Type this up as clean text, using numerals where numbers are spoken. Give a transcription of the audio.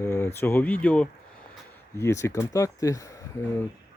Цього відео є ці контакти.